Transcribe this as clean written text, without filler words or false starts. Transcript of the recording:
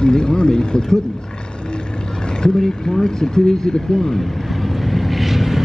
The Army, but couldn't. Too many parts and too easy to fly.